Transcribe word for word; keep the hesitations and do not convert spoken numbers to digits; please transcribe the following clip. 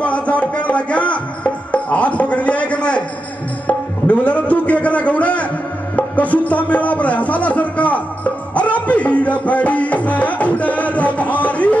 वाला जाट कहने लग गया, हाथ पकड़ लिया एक ने, बोला तू क्या करे गौड़े कसूता मेला पर है साला सरकार। अरे भीड़ बड़ी से उड़े भारी।